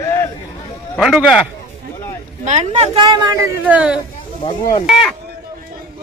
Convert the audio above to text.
मांडू का? मांडणार काय मांडू तिथं? भगवान.